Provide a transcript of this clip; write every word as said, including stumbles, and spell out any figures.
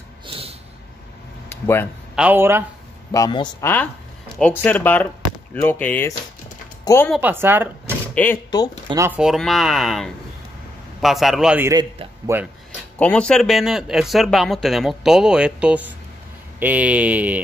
Bueno, ahora vamos a observar lo que es cómo pasar esto de una forma, pasarlo a directa. Bueno, como observen, observamos, tenemos todos estos eh,